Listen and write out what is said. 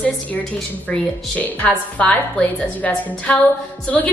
Irritation-free shave. It has 5 blades, as you guys can tell, so it'll give